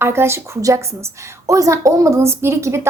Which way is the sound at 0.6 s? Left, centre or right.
Right.